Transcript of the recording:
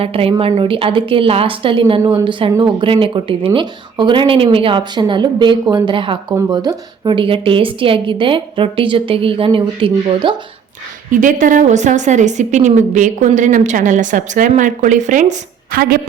Try ಮಾಡಿ ನೋಡಿ. ಅದಕ್ಕೆ ಲಾಸ್ಟಲ್ಲಿ ನಾನು ಒಂದು ಸಣ್ಣ ಒಗ್ಗರಣೆ ಕೊಟ್ಟಿದ್ದೀನಿ. ಒಗ್ಗರಣೆ ನಿಮಗೆ ಆಪ್ಷನಲ್ಲು, ಬೇಕು ಅಂದರೆ ಹಾಕ್ಕೊಬೋದು. ನೋಡಿ, ಈಗ ಟೇಸ್ಟಿಯಾಗಿದೆ. ರೊಟ್ಟಿ ಜೊತೆಗೆ ಈಗ ನೀವು ತಿನ್ಬೋದು. ಇದೇ ಥರ ಹೊಸ ಹೊಸ ರೆಸಿಪಿ ನಿಮಗೆ ಬೇಕು ಅಂದರೆ ನಮ್ಮ ಚಾನಲ್ನ ಸಬ್ಸ್ಕ್ರೈಬ್ ಮಾಡ್ಕೊಳ್ಳಿ ಫ್ರೆಂಡ್ಸ್. ಹಾಗೆ.